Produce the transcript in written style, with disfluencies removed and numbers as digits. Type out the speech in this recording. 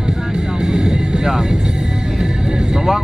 Ja. Dan